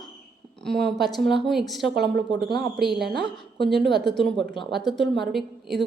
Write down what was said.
பச்சை மிளகாவும் எக்ஸ்ட்ரா குழம்புல போட்டுக்கலாம். அப்படி இல்லைன்னா கொஞ்சோண்டு வத்தத்தூளும் போட்டுக்கலாம். வத்தத்தூள் மறுபடியும் இது.